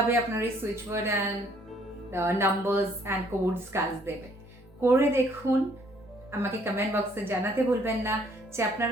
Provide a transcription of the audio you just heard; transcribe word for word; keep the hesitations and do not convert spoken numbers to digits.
আপনার এই switch word and numbers and codes কাজ দেবে। করে দেখুন, আমাকে কমেন্ট বক্সে জানাতে ভুলবেন না যে আপনারা।